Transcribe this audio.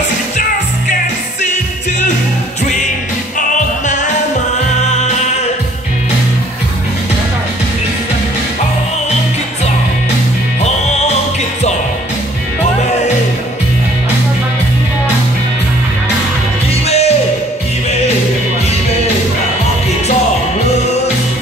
I just can't seem to drink you off my mind. Honky tonk, honky tonk woman. Give me, give me, give me a honky tonk blues.